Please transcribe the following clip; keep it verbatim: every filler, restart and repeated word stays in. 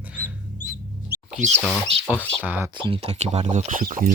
Póki co ostatni taki bardzo krzykliwy.